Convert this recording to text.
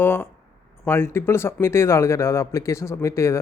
Multiple submit ചെയ്ത ആൾക്കാർ, അത് ആപ്ലിക്കേഷൻ സബ്മിറ്റ് ചെയ്ത.